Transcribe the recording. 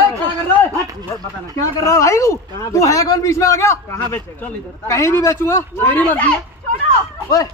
क्या कर रहा है? क्या कर रहा है भाई तू? तू है कौन बीच में आ गया? कहाँ बेचेगा? चल इधर। कहीं भी बेचूंगा, मेरी मर्जी है। ओए।